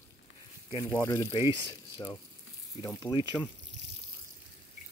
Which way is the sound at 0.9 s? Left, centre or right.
Centre.